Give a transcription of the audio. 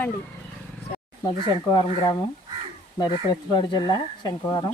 మాది శంఖవరం గ్రామం, మరి ప్రత్తిపాడు జిల్లా శంఖవరం.